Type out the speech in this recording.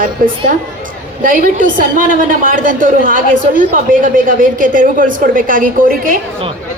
ಅರ್ಪಿಸ್ತಾ, ದಯವಿಟ್ಟು ಸನ್ಮಾನವನ್ನ ಮಾಡಿದಂಥವ್ರು ಹಾಗೆ ಸ್ವಲ್ಪ ಬೇಗ ಬೇಗ ವೇದಿಕೆ ತೆರವುಗೊಳಿಸ್ಕೊಡ್ಬೇಕಾಗಿ ಕೋರಿಕೆ.